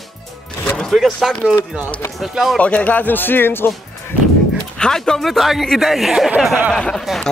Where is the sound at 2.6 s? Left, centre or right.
Left.